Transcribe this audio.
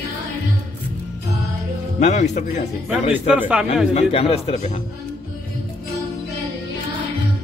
Ma'am, ma'am, इस तरफ देखिए। मैम, इस तरफ सामने आ जाइए। मैम, कैमरा इस तरफ है। हाँ।